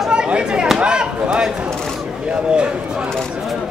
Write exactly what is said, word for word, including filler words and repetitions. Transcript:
Jawohl.